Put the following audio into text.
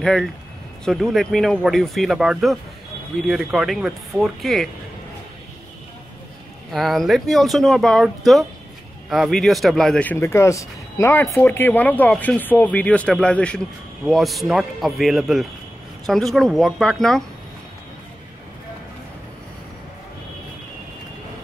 Handheld. So do let me know what you feel about the video recording with 4K, and let me also know about the video stabilization, because now at 4K one of the options for video stabilization was not available. So I'm just going to walk back now.